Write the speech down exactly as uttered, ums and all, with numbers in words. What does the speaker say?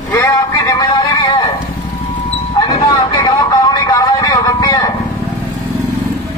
ये आपकी जिम्मेदारी भी है, अन्यथा आपके खिलाफ कानूनी कार्रवाई भी हो सकती है।